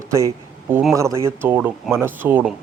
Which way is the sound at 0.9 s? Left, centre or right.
Centre.